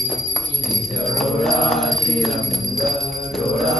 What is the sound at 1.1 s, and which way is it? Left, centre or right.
Music, centre.